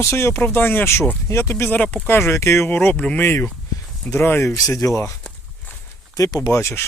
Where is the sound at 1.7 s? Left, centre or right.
Left.